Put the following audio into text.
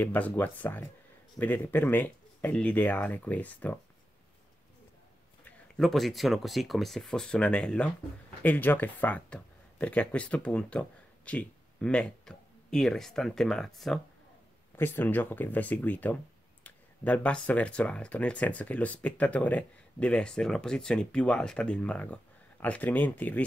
Debba sguazzare. Vedete, per me è l'ideale questo. Lo posiziono così come se fosse un anello e il gioco è fatto, perché a questo punto ci metto il restante mazzo. Questo è un gioco che va eseguito dal basso verso l'alto, nel senso che lo spettatore deve essere una posizione più alta del mago, altrimenti